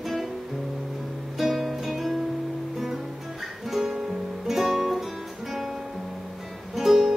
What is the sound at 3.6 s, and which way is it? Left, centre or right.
Music, centre.